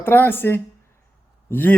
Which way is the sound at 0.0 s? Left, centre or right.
Left.